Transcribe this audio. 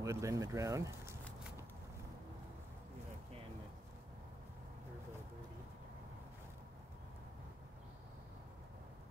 Woodland Madrone. See if I can this turbo birdie.